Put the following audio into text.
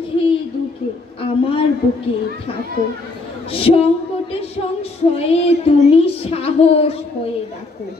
দুঃখে দুঃখে আমার বুকে থাকো, সংকটে সংশয়ে তুমি সাহস হয়ে ডাকো।